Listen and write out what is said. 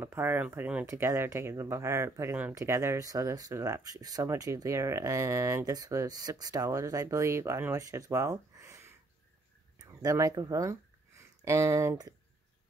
Apart and putting them together, taking them apart, putting them together. So this was actually so much easier, and this was $6, I believe, on Wish as well, the microphone. And